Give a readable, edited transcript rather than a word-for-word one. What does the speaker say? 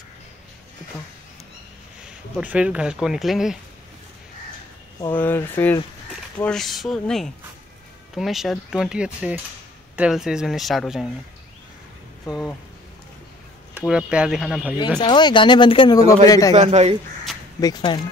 बताओ। और फिर घर को निकलेंगे। और फिर परसों नहीं, तुम्हें शायद 20 से ट्रैवल सीरीज मिलने स्टार्ट हो जाएंगे, तो पूरा प्यार दिखाना भाई उधर। ओए, गाने बंद कर, मेरे को कॉपीराइट आएगा। भाई। Big fan.